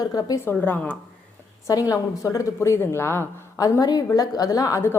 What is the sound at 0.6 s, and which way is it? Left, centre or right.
Speech, left.